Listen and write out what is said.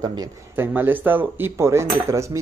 También está en mal estado y por ende transmite.